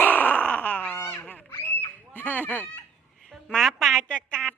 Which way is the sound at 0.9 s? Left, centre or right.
Left.